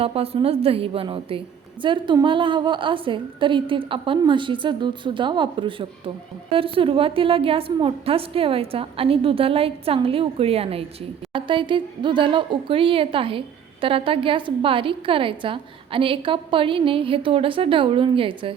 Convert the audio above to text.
दुधापासूनच दही बनवते. जर तुम्हाला हवं असेल तर इथे आपण म्हशीचं दूधसुद्धा वापरू शकतो. तर सुरुवातीला गॅस मोठाच ठेवायचा आणि दुधाला एक चांगली उकळी आणायची. आता इथे दुधाला उकळी येत आहे, तर आता गॅस बारीक करायचा आणि एका पळीने हे थोडंसं ढवळून घ्यायचं.